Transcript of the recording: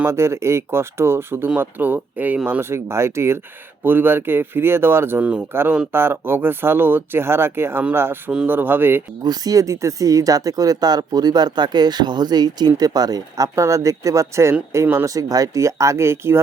আমাদের এই কষ্ট শুধুমাত্র এই মানসিক ভাইটির পরিবারকে ফিরিয়ে দেওয়ার জন্য, কারণ তার অগোছালো চেহারাকে আমরা সুন্দরভাবে গুছিয়ে দিতেছি যাতে করে তার পরিবার তাকে সহজেই চিনতে পারে। আপনারা দেখতে পাচ্ছেন এই মানসিক ভাইটি আগে কিভাবে।